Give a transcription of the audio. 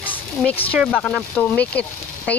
Mixture ba kanang to make it.